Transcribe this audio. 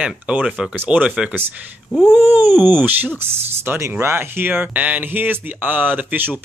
Autofocus, autofocus. Ooh, she looks stunning right here. And here's the official.